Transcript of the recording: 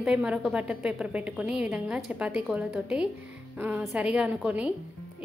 పై మరొక butter paper పెట్టుకొని ఈ విధంగా చపాతీ కోలతోటి సరిగా అనుకొని.